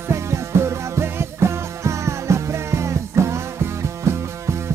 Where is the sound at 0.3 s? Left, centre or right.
Right.